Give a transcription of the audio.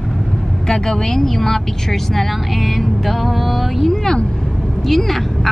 Gagawin, yung mga pictures na lang and yun lang. Yun na.